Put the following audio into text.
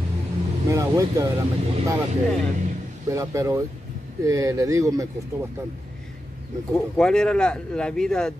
Mera hueca, ¿verdad? Me costaba que, ¿verdad? Pero le digo, me costó bastante. ¿Cuál era la vida?